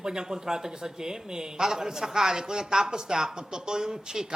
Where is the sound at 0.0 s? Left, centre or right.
Right.